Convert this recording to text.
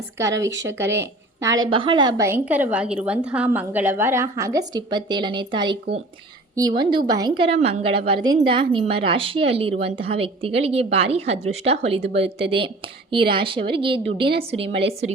ನಮಸ್ಕಾರ ವೀಕ್ಷಕರೇ, ನಾಳೆ ಬಹಳ ಭಯಂಕರವಾಗಿರುವಂತಹ ಮಂಗಳವಾರ ಆಗಸ್ಟ್ 27ನೇ ತಾರೀಕು. ಈ ಒಂದು ಭಯಂಕರ ಮಂಗಳವಾರದಿಂದ ನಿಮ್ಮ ರಾಶಿಯಲ್ಲಿರುವಂತಹ ವ್ಯಕ್ತಿಗಳಿಗೆ ಭಾರಿ ಅದೃಷ್ಟ ಒಲಿದು ಬರುತ್ತದೆ. ಈ ರಾಶಿಯವರಿಗೆ ದುಡ್ಡಿನ ಸುರಿಮಳೆ.